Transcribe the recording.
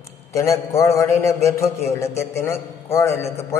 તેને કળ વળીને બેઠો થયો, એટલે કે તેને કળ એટલે કે.